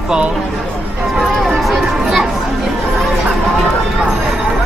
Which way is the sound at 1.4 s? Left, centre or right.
Centre.